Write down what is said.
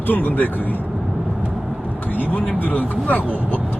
보통 근데 그 이모님들은 끝나고.